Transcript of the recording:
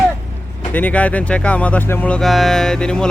त्यांनी काय त्यांच्या कामात असल्यामुळं काय त्यांनी.